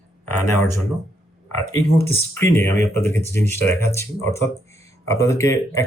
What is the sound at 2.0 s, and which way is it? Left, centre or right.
Speech, centre.